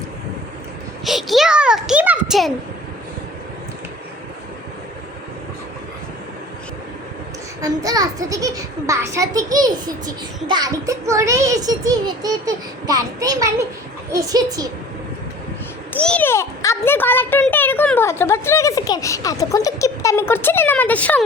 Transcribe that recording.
কি হলো, কি ভাবছেন? আমি তো রাস্তা থেকে, বাসা থেকে এসেছি, গাড়িতে করে এসেছি, হেঁটে হেঁটে গাড়িতেই মানে এসেছি। কি রে, আপনার গলার টোনটা এরকম ভদ্র ভদ্র হয়ে গেছে কেন? এতক্ষণ তো কিপটামি করছিলেন আমাদের সঙ্গে।